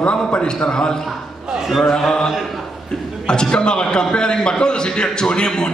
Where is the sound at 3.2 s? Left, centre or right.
Left.